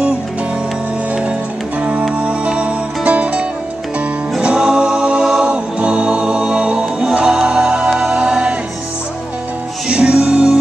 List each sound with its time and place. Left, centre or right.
1.8 s music: right
4.4 s singing: centre
5.4 s music: right
8.1 s a capella: centre
9.8 s music: right